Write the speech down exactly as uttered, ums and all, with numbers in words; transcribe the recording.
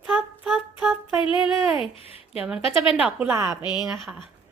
พับพับพับไปเรื่อยๆ เดี๋ยวมันก็จะเป็นดอกกุหลาบเองอะค่ะ